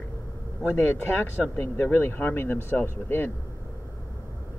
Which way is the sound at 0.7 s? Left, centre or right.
Left.